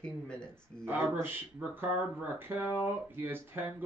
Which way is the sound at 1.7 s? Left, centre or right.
Right.